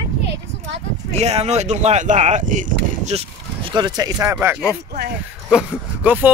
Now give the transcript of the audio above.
It doesn't like that. Yeah, I know it don't like that. It just got to take your time back. Go forward.